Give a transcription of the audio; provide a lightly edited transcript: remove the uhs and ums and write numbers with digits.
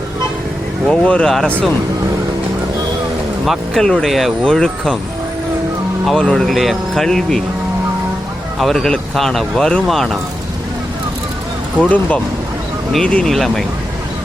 ஒவ்வொரு அரசும் மக்களுடைய ஒழுக்கம், அவர்களுடைய கல்வி, அவர்களுக்கான வருமானம், குடும்பம், நிதி நிலைமை.